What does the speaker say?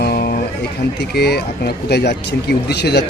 এখান থেকে আপনারা কোথায় যাচ্ছেন, কি উদ্দেশ্যে যাচ্ছেন?